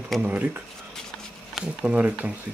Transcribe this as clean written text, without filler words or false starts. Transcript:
Фонарик. Ну, фонарик там.